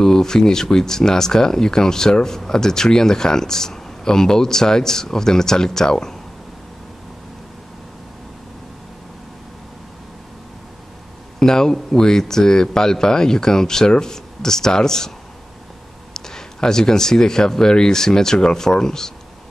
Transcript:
To finish with Nazca, you can observe at the tree and the hands on both sides of the metallic tower. Now with Palpa, you can observe the stars. As you can see, they have very symmetrical forms.